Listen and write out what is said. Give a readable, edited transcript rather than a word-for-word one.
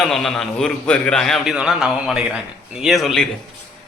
சொன்னேன் நான் ஊருக்கு போயிருக்கிறாங்க அப்படின்னு சொன்னால் நம்ப மாட்டேங்கிறாங்க. நீயே சொல்லிடு.